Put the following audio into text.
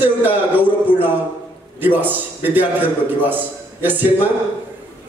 एउटा गौरवपूर्ण दिवस, विद्यार्थीहरूको दिवस। यस क्षणमा।